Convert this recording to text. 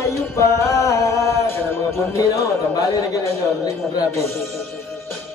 Pa. Kana mga bundi, no? Tambali na gina nyo, dili mo grabe.